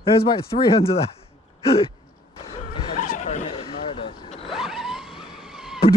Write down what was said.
There's about 3 under there. I think I just permitted murder.